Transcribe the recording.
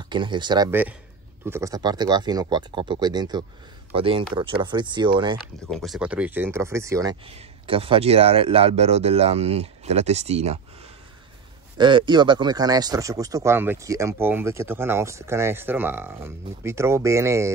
Macchina, che sarebbe tutta questa parte qua fino qua, che qua dentro c'è la frizione, con queste quattro viti dentro la frizione che fa girare l'albero della testina. Io vabbè, come canestro c'è questo qua, è un po' un vecchietto canestro, ma mi trovo bene.